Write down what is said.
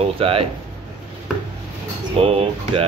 Multi. Multi.